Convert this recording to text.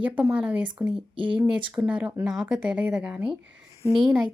అయ్యప్ప మాల వేసుకుని ఏం నేర్చుకున్నారో నాకు తెలియదు కానీ నేనైతే.